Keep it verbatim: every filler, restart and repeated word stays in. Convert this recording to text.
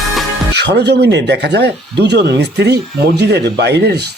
সরজমিনে দেখা যায়, দুজন মিস্ত্রি মসজিদের বাইরের।